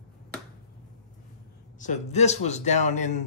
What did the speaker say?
So this was down in